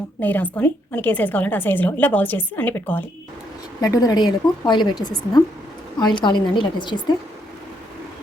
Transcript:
నెయ్యి రాసుకొని మనకి ఏ సైజ్ కావాలంటే ఆ సైజులో ఇలా బాల్స్ చేసి అన్నీ పెట్టుకోవాలి. లడ్డూలు రెడీ అయ్యేలోపు ఆయిల్ వేడి చేసేసుకుందాం. ఆయిల్ కాలిందండి ఇలా టెస్ట్ చేస్తే.